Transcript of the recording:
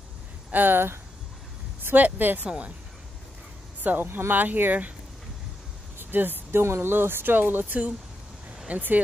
sweat vest on. So I'm out here just doing a little stroll or two until